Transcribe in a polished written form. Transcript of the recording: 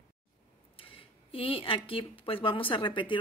Y aquí pues vamos a repetir.